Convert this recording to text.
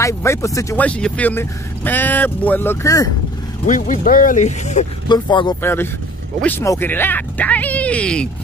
Vapor situation, you feel me? Man, boy, look here. We barely, look, Fargo family, but we smoking it out. Dang.